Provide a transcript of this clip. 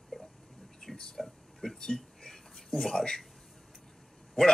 Voilà. D'habitude, c'est un petit ouvrage. Voilà.